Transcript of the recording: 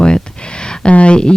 Поет.